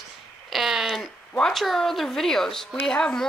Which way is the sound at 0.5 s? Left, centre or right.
Centre.